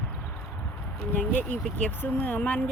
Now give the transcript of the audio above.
เป็นหยังยายอิงไปเก็บซุมื้อมัน